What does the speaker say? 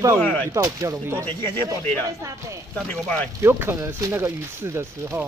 拜五比较容易。大块，这个大块啦，3块500。有可能是那个鱼市的时候。